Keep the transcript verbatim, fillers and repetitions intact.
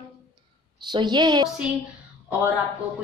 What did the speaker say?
सो ये है सिंह और आपको।